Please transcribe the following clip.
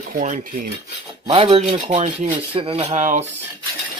Quarantine. My version of quarantine was sitting in the house.